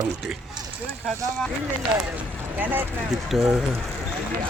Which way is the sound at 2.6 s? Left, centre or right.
Right.